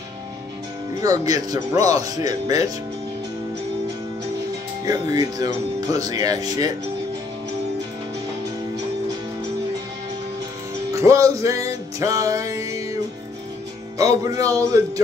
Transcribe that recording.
You're gonna get some raw shit, bitch. You're gonna get some pussy ass shit. Closing time. Open all the